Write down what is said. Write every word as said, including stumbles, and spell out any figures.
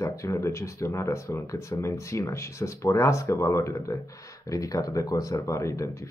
Acțiunile de gestionare astfel încât să mențină și să sporească valorile de, ridicate de conservare identificate.